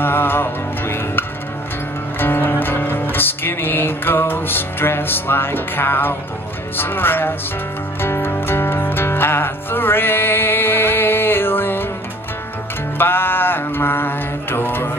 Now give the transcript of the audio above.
Halloween. Skinny ghosts dressed like cowboys and rest at the railing by my door.